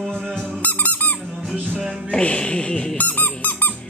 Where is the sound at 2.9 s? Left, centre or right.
Left.